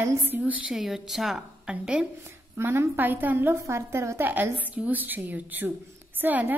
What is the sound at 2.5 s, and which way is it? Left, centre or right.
Speech, right.